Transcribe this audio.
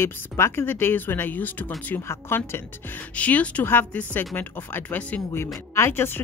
Back in the days when I used to consume her content, she used to have this segment of advising women. I just